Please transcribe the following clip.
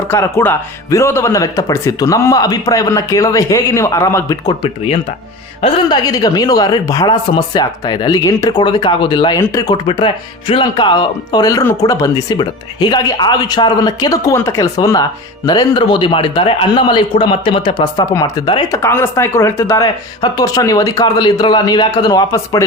ಸರ್ಕಾರ ಕೂಡ ವಿರೋಧವನ್ನು ವ್ಯಕ್ತಪಡಿಸಿತ್ತು. ನಮ್ಮ ಅಭಿಪ್ರಾಯವನ್ನ ಕೇಳದೆ ಹೇಗೆ ನೀವು ಆರಾಮಾಗಿ ಬಿಟ್ಕೊಟ್ಬಿಟ್ರಿ ಅಂತ. ಅದರಿಂದಾಗಿ ಇದೀಗ ಮೀನುಗಾರರಿಗೆ ಬಹಳ ಸಮಸ್ಯೆ ಆಗ್ತಾ ಇದೆ. ಅಲ್ಲಿಗೆ ಎಂಟ್ರಿ ಕೊಡೋದಕ್ಕೆ ಆಗೋದಿಲ್ಲ. ಎಂಟ್ರಿ ಕೊಟ್ಬಿಟ್ರೆ ಶ್ರೀಲಂಕಾ ಅವರೆಲ್ಲರನ್ನೂ ಕೂಡ ಬಂಧಿಸಿ ಬಿಡುತ್ತೆ. ಹೀಗಾಗಿ ಆ ವಿಚಾರವನ್ನು ಕೆದಕುವಂತ ಕೆಲಸವನ್ನ ನರೇಂದ್ರ ಮೋದಿ ಮಾಡಿದ್ದಾರೆ. ಅಣ್ಣಾಮಲೈ ಕೂಡ ಮತ್ತೆ ಮತ್ತೆ ಪ್ರಸ್ತಾಪ ಮಾಡ್ತಿದ್ದಾರೆ. ಇತ್ತ ಕಾಂಗ್ರೆಸ್ ನಾಯಕರು ಹೇಳ್ತಿದ್ದಾರೆ, 10 ವರ್ಷ ನೀವು ಅಧಿಕಾರದಲ್ಲಿ ಇದ್ರಲ್ಲ, ನೀವು ಯಾಕೆ ಅದನ್ನು ವಾಪಸ್ ಪಡಿ.